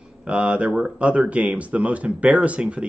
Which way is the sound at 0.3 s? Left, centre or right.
Right.